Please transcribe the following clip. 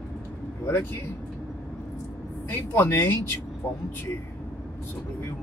E olha aqui, imponente ponte sobre o rio.